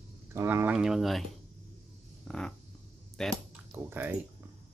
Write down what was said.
Con lăn lăn nha mọi người. Đó. Test cụ thể.